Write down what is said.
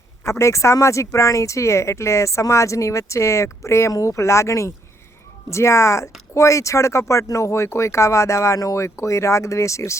આપણે એક સામાજિક પ્રાણી છીએ, એટલે સમાજની વચ્ચે પ્રેમ, હૂંફ, લાગણી, જ્યાં કોઈ છળકપટ ન હોય, કોઈ કાવા દાવા ન હોય, કોઈ રાગ દ્વેષ.